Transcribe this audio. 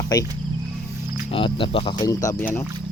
At napakakintab yan, oh.